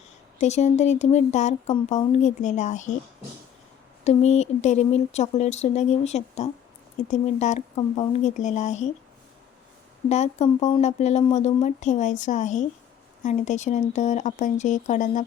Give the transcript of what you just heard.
त्याच्यानंतर इथे मी dark compound घेतलेला आहे. तुम्ही डेअरी मिल्क चॉकलेटसुद्धा घेऊ शकता. इथे मी डार्क कंपाऊंड घेतलेला आहे. डार्क कंपाऊंड आपल्याला मधोमध ठेवायचं आहे आणि त्याच्यानंतर आपण जे कडांना.